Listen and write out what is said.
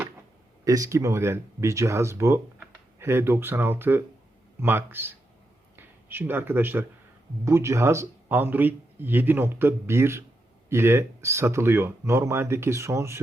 Eski model bir cihaz bu. H96 Max. Şimdi arkadaşlar, bu cihaz Android 7.1 ile satılıyor. Normaldeki son